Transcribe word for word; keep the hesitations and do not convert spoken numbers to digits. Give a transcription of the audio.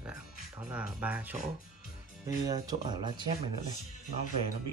Dạ, đó là ba chỗ. Cái chỗ ở loa chép này nữa này, nó về nó bị.